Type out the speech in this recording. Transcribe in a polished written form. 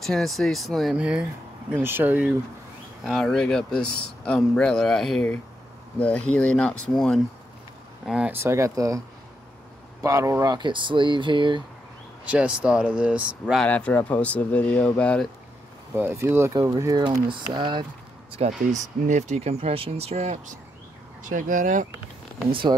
Tennessee Slim here. I'm gonna show you how I rig up this umbrella right here, the Helinox 1. Alright, so I got the bottle rocket sleeve here. Just thought of this right after I posted a video about it. But if you look over here on the side, it's got these nifty compression straps. Check that out. And so I